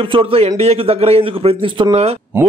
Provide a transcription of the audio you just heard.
ఎపిసోడ్తో ఎన్డీఏకు దగ్గరయ్యేందుకు ప్రయత్నిస్తున్న.